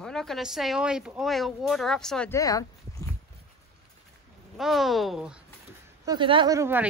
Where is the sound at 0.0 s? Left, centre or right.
Centre.